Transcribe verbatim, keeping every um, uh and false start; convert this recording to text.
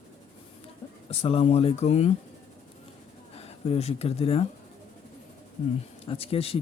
আসসালামু আলাইকুম প্রিয় শিক্ষার্থীরা, আজকের।